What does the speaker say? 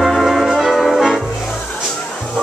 (no speech)